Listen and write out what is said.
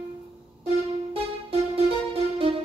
(no speech)